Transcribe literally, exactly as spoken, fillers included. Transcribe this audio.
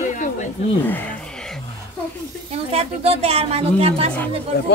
Mm. Que no sea tu dote, hermano, que pasa de por.